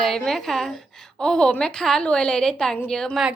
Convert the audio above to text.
ยแม่ค้าโอ้โห แม่ค้ารวยเลยได้ตังค์เยอะมาก